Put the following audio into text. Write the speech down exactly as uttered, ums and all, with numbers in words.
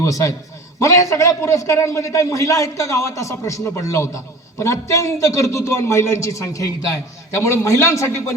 दिवस आहेत. मला या सगळ्या पुरस्कारांमध्ये काही महिला आहेत का गावात असा प्रश्न पडला होता, पण अत्यंत कर्तृत्ववान महिलांची संख्या इथं आहे. त्यामुळे महिलांसाठी पण.